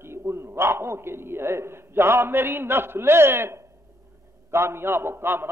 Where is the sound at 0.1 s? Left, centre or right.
Right.